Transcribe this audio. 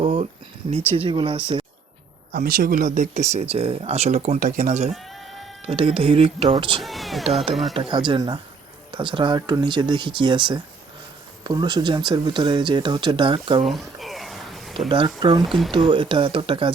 নিচে যেগুলো আছে আমি সেগুলো দেখতেছি যে আসলে কোনটা কেনা যায়। তো এটা কিন্তু হিরোইক টর্চ, এটা তেমন একটা কাজের না। তাছাড়া একটু নিচে দেখি কি আছে। 1500 জেমসের ভিতরে যে এটা হচ্ছে ডার্ক ক্রাউন। তো ডার্ক ক্রাউন কিন্তু এটা এতটা কাজ।